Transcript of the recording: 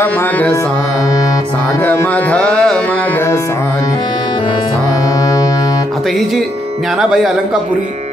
म ग सा, सा ग म ध म ग सा नि ध सा. आता ही जी ज्ञानाबाई अलंकापुरी.